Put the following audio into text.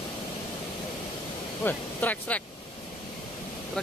Wih, strike, strike.